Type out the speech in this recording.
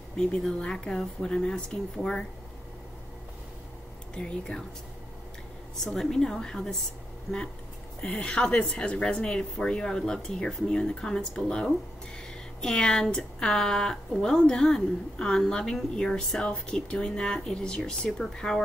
Maybe the lack of what I'm asking for. There you go. So let me know how this has resonated for you. I would love to hear from you in the comments below. And well done on loving yourself. Keep doing that. It is your superpower.